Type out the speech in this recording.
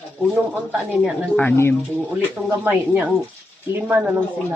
Unom unta ni niya. Anim. Uli tong gamay niya ang lima na lang sila.